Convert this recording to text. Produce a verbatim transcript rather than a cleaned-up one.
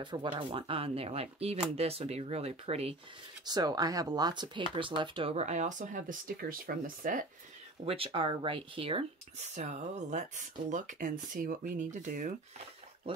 For what I want on there. Like even this would be really pretty. So I have lots of papers left over. I also have the stickers from the set, which are right here. So let's look and see what we need to do.